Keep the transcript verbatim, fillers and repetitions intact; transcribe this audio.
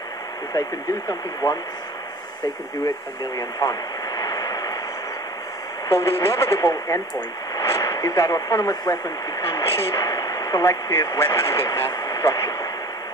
If they can do something once, they can do it a million times. So the inevitable endpoint is that autonomous weapons become cheap, selective weapons of mass destruction.